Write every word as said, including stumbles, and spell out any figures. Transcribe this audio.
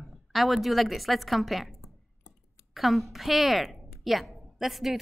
I would do like this. Let's compare. Compare. Yeah, let's do it.